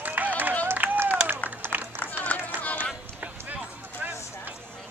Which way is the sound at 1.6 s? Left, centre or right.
Right.